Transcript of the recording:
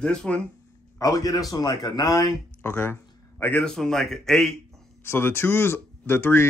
This one, I would get this one like a 9. Okay. I get this one like an 8. So the 2s, the 3.